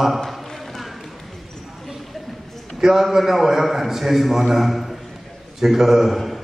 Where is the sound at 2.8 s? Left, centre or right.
Centre.